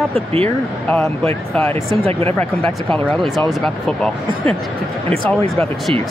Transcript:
About the beer, but it seems like whenever I come back to Colorado, it's always about the football. And it's always about the Chiefs.